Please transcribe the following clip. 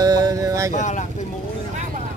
Anh ba lạng Tây Mỗ.